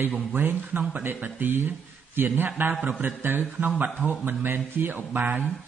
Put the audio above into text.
វង្វេងក្នុងបដិបទា ជាអ្នកដែលប្រព្រឹត្តទៅក្នុងវត្ថុមិនមែនជាឧបាយ។